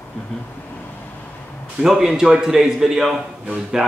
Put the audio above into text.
We hope you enjoyed today's video. It was back.